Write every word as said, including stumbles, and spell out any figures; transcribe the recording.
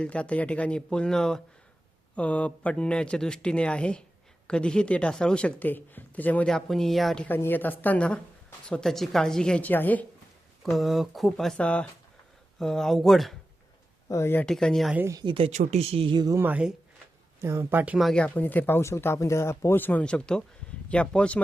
ते आता या ठिकाणी पूर्ण अ, पडण्याच्या दृष्टीने आहे, कधीही ते ढासळू शकते. त्याच्यामध्ये आपण या ठिकाणी येत असताना स्वतःची काळजी घ्यायची आहे. क- खूप असा अ, अवघड अ, या ठिकाणी आहे. इथे छोटीशी ही रूम आहे. अ, पाठीमागे आपण इथे पाहू शकतो, आपण त्याला पोर्च म्हणू शकतो. या पोर्च.